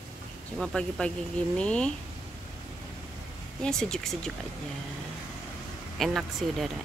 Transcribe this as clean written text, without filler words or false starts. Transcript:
Cuma pagi-pagi gini ya sejuk-sejuk aja. Enak sih udara.